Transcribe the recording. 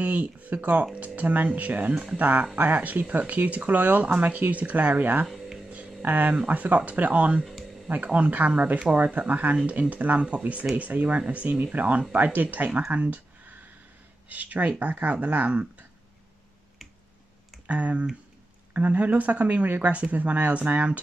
I forgot to mention that I actually put cuticle oil on my cuticle area. I forgot to put it on, like, on camera before I put my hand into the lamp, obviously, so you won't have seen me put it on, but I did take my hand straight back out the lamp. And I know it looks like I'm being really aggressive with my nails, and I am, to